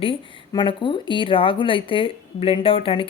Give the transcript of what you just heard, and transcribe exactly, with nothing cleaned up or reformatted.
మనకు ఈ రాగులు అయితే బ్లెండ్ అవటానికి.